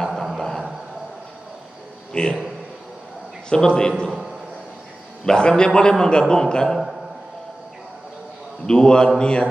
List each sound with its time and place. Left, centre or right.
0.0 s a sound: centre
2.1 s a man's voice: centre
3.4 s a man's voice: centre
5.2 s a man's voice: centre
8.6 s a man's voice: centre
9.2 s mantra: centre